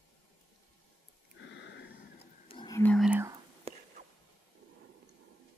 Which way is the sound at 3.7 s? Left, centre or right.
Centre.